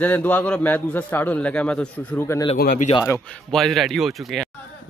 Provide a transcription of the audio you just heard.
दुआ करो, मैं दूसरा स्टार्ट होने लगा, मैं तो शुरू करने लगा, मैं भी जा रहा हूँ। बॉयज़ रेडी हो चुके हैं।